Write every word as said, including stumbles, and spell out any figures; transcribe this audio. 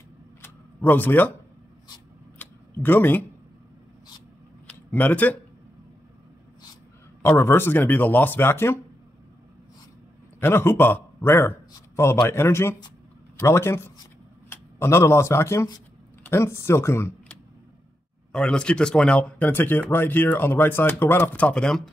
Roselia, Goomy, Meditite. Our reverse is going to be the Lost Vacuum, and a Hoopa, rare, followed by Energy, Relicanth, another Lost Vacuum, and Silcoon. All right, let's keep this going now. Gonna take it right here on the right side, go right off the top of them.